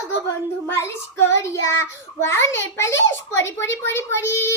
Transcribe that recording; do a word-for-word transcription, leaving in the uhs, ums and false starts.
গো বন্ধু মালিশ করিয়া, ওয়াও নেপালিশ পরি পরি পরি পরি।